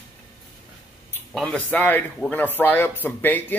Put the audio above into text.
On the side, we're gonna fry up some bacon.